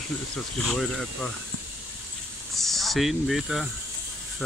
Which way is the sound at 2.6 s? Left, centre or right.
Centre.